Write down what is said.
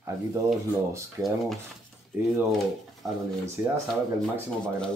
Aquí todos los que hemos ido a la universidad saben que el máximo para graduarse.